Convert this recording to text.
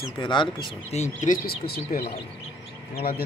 Pelado, pessoal. Tem três pescocinhos pelados. Tem um lá dentro.